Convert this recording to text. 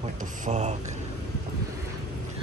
What the fuck?